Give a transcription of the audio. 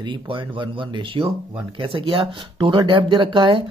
3.11 ratio 1। कैसे किया? Total डेप्ट दे रखा है।